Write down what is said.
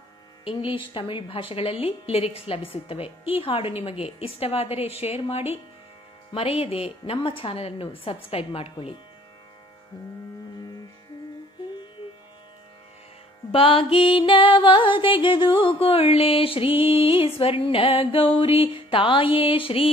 English, Tamil ಭಾಷೆಗಳಲ್ಲಿ lyrics ಲಭಿಸುತ್ತವೆ. ಈ ಹಾಡು ನಿಮಗೆ ಇಷ್ಟವಾದರೆ ಶೇರ್ ಮಾಡಿ, ಮರೆಯದೆ ನಮ್ಮ ಚಾನಲನ್ನು ಸಬ್ಸ್ಕ್ರೈಬ್ ಮಾಡಿಕೊಳ್ಳಿ. ಬಾಗಿನವ ತೆಗೆದುಕೊಳ್ಳೆ ಶ್ರೀ ಸ್ವರ್ಣ ಗೌರಿ ತಾಯೇ ಶ್ರೀ.